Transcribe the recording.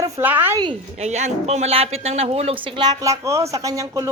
Butterfly. Ayan po, malapit nang nahulog si Klaklak ko sa kanyang kulungan.